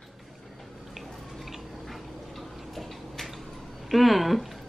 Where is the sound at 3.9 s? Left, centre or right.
Centre.